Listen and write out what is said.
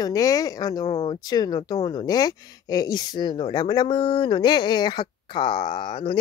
よね。中の東のね、イスのラムラムのね、ハッカーのね、